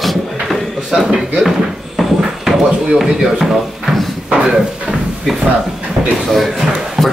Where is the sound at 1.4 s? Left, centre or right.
Centre.